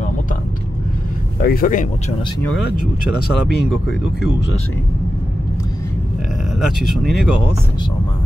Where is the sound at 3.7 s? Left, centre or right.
Centre.